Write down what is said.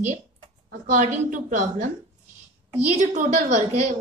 According to problem ये जो total work है।